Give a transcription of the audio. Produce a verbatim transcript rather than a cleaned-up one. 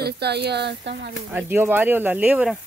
Está, ya está maduro. Adiós varios la libra.